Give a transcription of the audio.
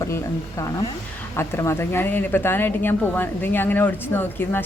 നിങ്ങൾക്ക് കാണാം. അത്രമാത്രം ഞാൻ പ്രധാനമായിട്ട് ഞാൻ പോകാൻ ഇത് ഞാൻ അങ്ങനെ ഓടിച്ച് നോക്കി.